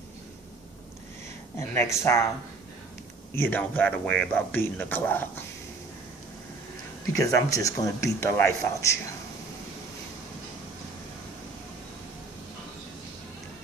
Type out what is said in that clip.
And next time, you don't got to worry about beating the clock. Because I'm just going to beat the life out you.